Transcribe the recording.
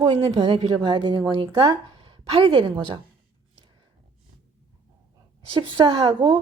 있는 변의 비를 봐야 되는 거니까 8이 되는 거죠. 14하고.